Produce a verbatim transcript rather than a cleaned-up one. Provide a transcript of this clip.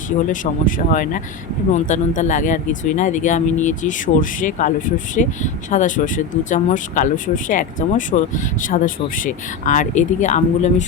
হলে সমস্যা হয় না, একটু নোনতা নোনতা লাগে আর কিছুই না। এদিকে আমি নিয়েছি সর্ষে, কালো সর্ষে, সাদা সর্ষে, দু চামচ কালো সর্ষে, এক চামচ সাদা সর্ষে। আর এদিকে আমগুলো আমি।